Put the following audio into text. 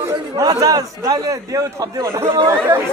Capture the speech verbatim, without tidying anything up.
मलाई जा दाइले देऊ थप्दियो भनेर।